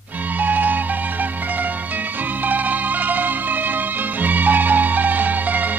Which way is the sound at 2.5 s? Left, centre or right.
Right.